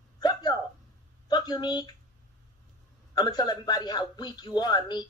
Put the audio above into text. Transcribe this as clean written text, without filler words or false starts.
Fuck y'all. Fuck you, Meek. I'm gonna tell everybody how weak you are, Meek.